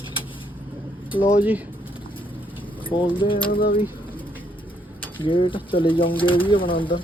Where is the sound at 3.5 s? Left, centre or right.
Left.